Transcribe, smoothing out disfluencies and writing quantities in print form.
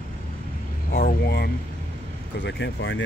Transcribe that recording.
R1, because I can't find